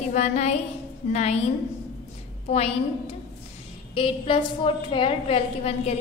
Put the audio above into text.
1 I 9.8 plus 4 12, 12 की 1 carry.